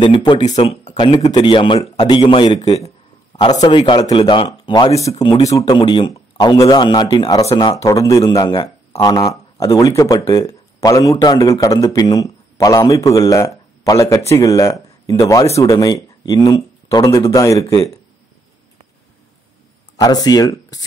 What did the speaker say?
இந்த நெப்போட்டிசம் கண்ணுக்கு தெரியாமல் அதிகமாக இருக்கு. அரசவை காலத்தில் தான் வாரிசுக்கு முடிசூட்ட முடியும். அவங்க தான் அந்நாட்டின் அரசனா தொடர்ந்து இருந்தாங்க. ஆனால் அது ஒழிக்கப்பட்டு பல நூற்றாண்டுகள் கடந்த பின்னும் பல அமைப்புகளில் பல கட்சிகளில் இந்த வாரிசு உடைமை இன்னும் தொடர்ந்துட்டு தான் இருக்கு. அரசியல்.